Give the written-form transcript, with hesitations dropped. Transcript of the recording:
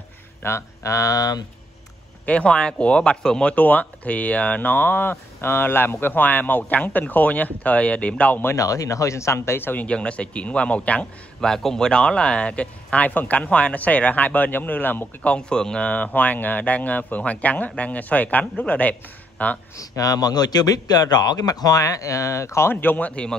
Đó, cái hoa của bạch phượng môi tua thì nó là một cái hoa màu trắng tinh khôi nha. Thời điểm đầu mới nở thì nó hơi xanh xanh tí, sau dần dần nó sẽ chuyển qua màu trắng, và cùng với đó là cái hai phần cánh hoa nó xòe ra hai bên giống như là một cái con phượng hoàng phượng hoàng trắng đang xòe cánh rất là đẹp. Đó. Mọi người chưa biết rõ cái mặt hoa, khó hình dung thì mọi